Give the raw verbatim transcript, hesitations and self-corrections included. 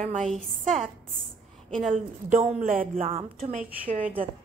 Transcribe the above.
My sets in a dome L E D lamp to make sure that